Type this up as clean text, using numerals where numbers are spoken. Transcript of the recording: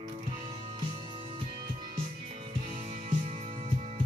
(no speech)